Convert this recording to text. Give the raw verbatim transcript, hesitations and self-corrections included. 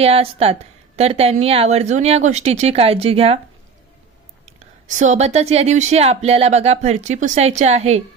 असतात, तर त्यांनी आवर्जून या गोष्टीची काळजी घ्या. सोबतच या दिवशी आपल्याला बघा फरची पुसायची आहे.